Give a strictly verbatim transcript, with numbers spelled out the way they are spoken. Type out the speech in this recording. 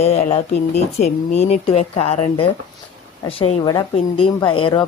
അല്ല പിണ്ടി ചെമ്മീനിട്ട് വെക്കാറുണ്ട്. പക്ഷേ ഇവിടെ പിണ്ടിയും പയറും.